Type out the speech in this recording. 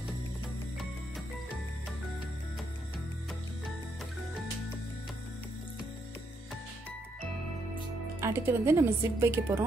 அடுத்து வந்து நம்ம ஜிப் வைக்க போகிறோம்.